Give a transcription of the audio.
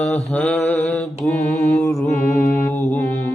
Guru.